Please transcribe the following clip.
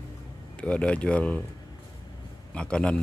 Itu ada jual makanan.